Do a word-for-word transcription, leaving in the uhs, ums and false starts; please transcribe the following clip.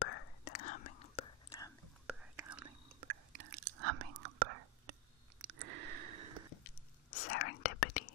Hummingbird, hummingbird, hummingbird, hummingbird. Serendipity.